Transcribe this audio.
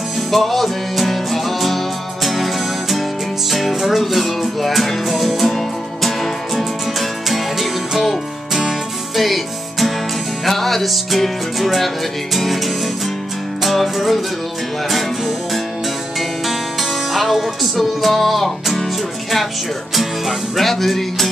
Falling hard into her little black hole. And even hope and faith cannot escape the gravity of her little black hole. I worked so long to recapture my gravity.